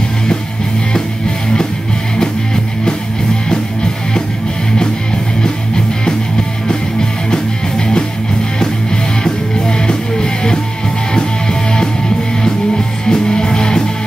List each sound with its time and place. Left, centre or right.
2.1 s music: left
9.2 s music: left